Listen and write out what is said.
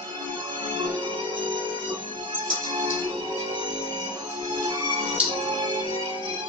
(no speech)